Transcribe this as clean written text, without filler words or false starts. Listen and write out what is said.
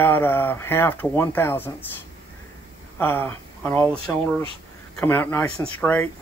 About a half to 1/1000ths on all the cylinders, coming out nice and straight.